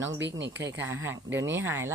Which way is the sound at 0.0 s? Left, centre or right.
Right.